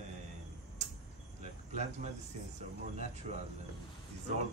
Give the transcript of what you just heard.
Like plant medicines are more natural and dissolve.